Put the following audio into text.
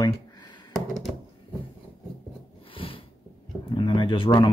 And then I just run them